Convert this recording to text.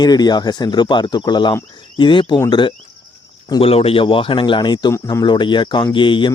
நேரடியாக சென்று பார்த்து கொள்ளலாம். இதே போன்று உங்களுடைய வாகனங்கள் அனைத்தும் நம்மளுடைய காங்கேயம்.